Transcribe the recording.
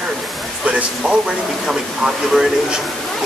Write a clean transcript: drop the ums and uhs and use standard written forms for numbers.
But it's already becoming popular in Asia.